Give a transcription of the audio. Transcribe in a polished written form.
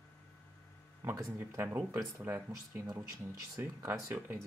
Магазин VIPTime.ru представляет мужские наручные часы Casio.